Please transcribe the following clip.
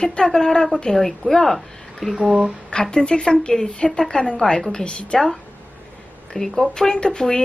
세탁을 하라고 되어 있고요. 그리고 같은 색상끼리 세탁하는 거 알고 계시죠? 그리고 프린트 부위.